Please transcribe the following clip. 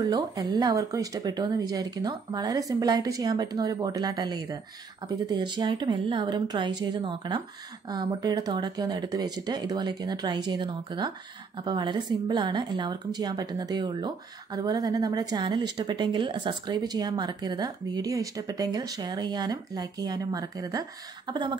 ഉള്ളൂ. എല്ലാവർക്കും ഇഷ്ടപ്പെട്ടു എന്ന് വിചാരിക്കുന്നു. വളരെ സിമ്പിളായിട്ട് ചെയ്യാൻ പറ്റുന്ന ഒരു ബോട്ടിലാട്ടല്ലേ ഇത്. അപ്പോൾ ഇത് തീർച്ചയായിട്ടും എല്ലാവരും ട്രൈ ചെയ്ത് നോക്കണം. മുട്ടയുടെ തോടൊക്കെ ഒന്ന് എടുത്ത് വെച്ചിട്ട് ഇതുപോലെയൊക്കെ ഒന്ന് ട്രൈ ചെയ്ത് നോക്കുക. അപ്പോൾ വളരെ സിമ്പിളാണ്, എല്ലാവർക്കും ചെയ്യാൻ പറ്റുന്നതേ ഉള്ളൂ. അതുപോലെ തന്നെ നമ്മുടെ ചാനൽ ഇഷ്ടപ്പെട്ടെങ്കിൽ സബ്സ്ക്രൈബ് ചെയ്യാൻ മറക്കരുത്. വീഡിയോ ഇഷ്ടപ്പെട്ടെങ്കിൽ ഷെയർ ചെയ്യാനും ലൈക്ക് ചെയ്യാനും മറക്കരുത്. അപ്പോൾ നമുക്ക്